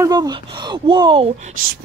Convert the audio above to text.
Whoa!